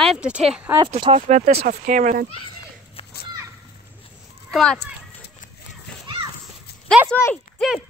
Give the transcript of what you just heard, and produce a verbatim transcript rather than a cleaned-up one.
I have to ta- I have to talk about this off camera then. Come on. This way, dude.